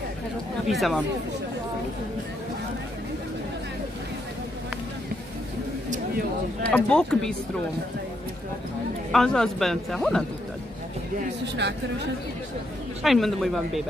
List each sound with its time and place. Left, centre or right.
0.7 s speech: centre
5.9 s a sound: right
6.7 s speech: centre
9.1 s speech: centre
11.4 s speech: right
13.0 s speech: centre